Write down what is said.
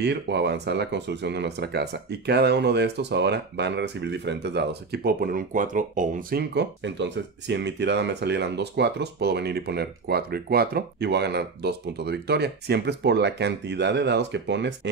O avanzar la construcción de nuestra casa. Y cada uno de estos ahora van a recibir diferentes dados. Aquí puedo poner un 4 o un 5. Entonces, si en mi tirada me salieran dos 4, puedo venir y poner 4 y 4 y voy a ganar 2 puntos de victoria. Siempre es por la cantidad de dados que pones.